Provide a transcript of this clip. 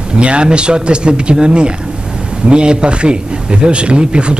Μια αμεσότητα στην επικοινωνία, μια επαφή. Βεβαίως λείπει αυτό.